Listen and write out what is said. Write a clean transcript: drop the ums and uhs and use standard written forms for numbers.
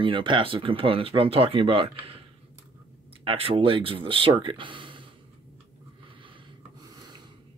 Passive components, but I'm talking about actual legs of the circuit.